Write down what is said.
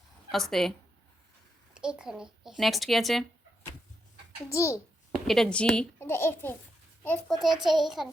আস্তে। এখানে। নেক্সট কি আছে? জি। এটা জি। এটা F. F, F কোথায় আছে? এখানে।